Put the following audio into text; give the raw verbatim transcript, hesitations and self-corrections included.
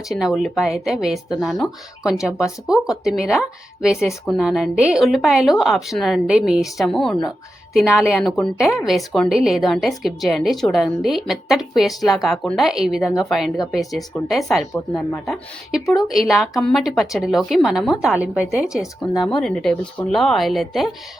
చిన్న ఉల్లిపాయ అయితే వేస్తున్నాను. కొంచెం పసుపు, కొత్తిమీర వేసేసుకున్నానండి. ఉల్లిపాయలు ఆప్షనల్ అండి, మీ ఇష్టము. తినాలి అనుకుంటే వేసుకోండి, లేదు అంటే స్కిప్ చేయండి. చూడండి, మెత్తటి పేస్ట్లా కాకుండా ఈ విధంగా ఫైన్గా పేస్ట్ చేసుకుంటే సరిపోతుంది అనమాట. ఇప్పుడు ఇలా కమ్మటి పచ్చడిలోకి మనము తాలింపు అయితే చేసుకుందాము. రెండు టేబుల్ స్పూన్ల ఆయిల్ అయితే.